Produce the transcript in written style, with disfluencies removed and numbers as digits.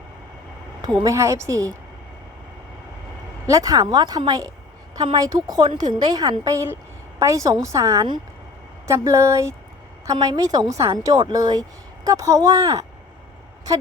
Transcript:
ถูกไหมคะ FC และถามว่าทำไมทุกคนถึงได้หันไปสงสาร จำเลย ทำไมไม่สงสารโจทก์เลย ก็เพราะว่า